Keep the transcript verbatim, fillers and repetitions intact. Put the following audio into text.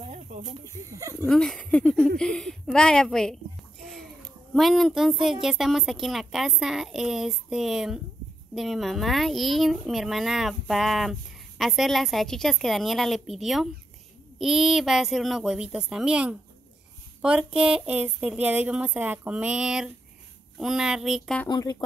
Vaya pues. Bueno, entonces ya estamos aquí en la casa este, de mi mamá y mi hermana va a hacer las salchichas que Daniela le pidió y va a hacer unos huevitos también, porque este, el día de hoy vamos a comer una rica, un rico.